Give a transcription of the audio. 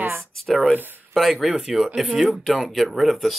Steroid. But I agree with you. If you don't get rid of the